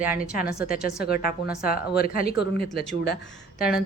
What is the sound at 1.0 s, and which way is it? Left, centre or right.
Speech, left.